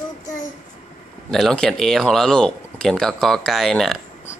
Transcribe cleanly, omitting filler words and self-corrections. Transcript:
ไหนลองเขียน A ของเราลูก เขียนกับกอไก่เนี่ย